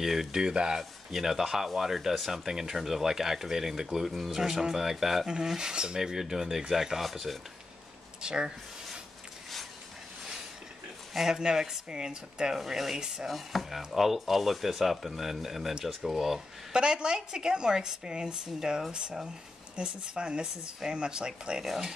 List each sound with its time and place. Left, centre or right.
0.0 s speech: centre
0.7 s speech: centre
5.9 s speech: centre
8.2 s speech: centre
11.1 s speech: centre
12.5 s speech: centre
16.7 s speech: right